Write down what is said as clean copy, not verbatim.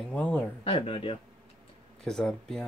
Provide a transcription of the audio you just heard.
Well, or I have no idea. Because yeah,